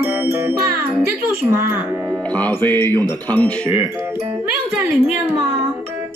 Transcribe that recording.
爸，你在做什么啊？咖啡用的汤匙。没有在里面吗？